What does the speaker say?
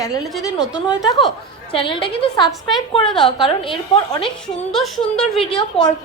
চ্যানেলে যদি নতুন হয়ে থাকো, চ্যানেলটা কিন্তু সাবস্ক্রাইব করে দাও, কারণ এরপর অনেক সুন্দর সুন্দর ভিডিও পর।